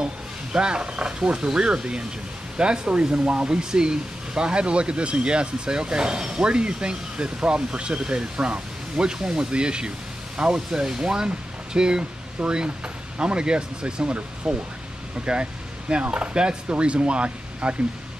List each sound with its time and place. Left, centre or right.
0.0 s speech: right
12.0 s speech: right